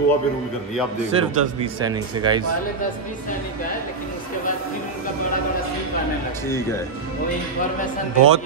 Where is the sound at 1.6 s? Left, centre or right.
Centre.